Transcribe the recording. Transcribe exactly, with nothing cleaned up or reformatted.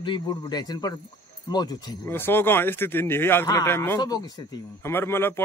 दुई बुट बुढ़े छन पर मौजूद छन। सौ गांव स्थिति नहीं हुई आजकल टाइम में। सबों की स्थिति हमारे मतलब।